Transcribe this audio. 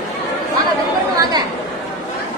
வாங்க, வாங்க.